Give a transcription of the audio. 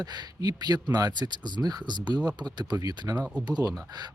і 15 з них збила протиповітряна оборона.